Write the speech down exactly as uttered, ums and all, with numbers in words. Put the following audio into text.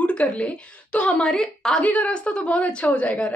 कर ले तो हमारे आगे का रास्ता तो बहुत अच्छा हो जाएगा।